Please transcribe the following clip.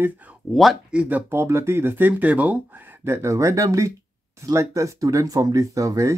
What is the probability, the same table, that the randomly selected student from this survey?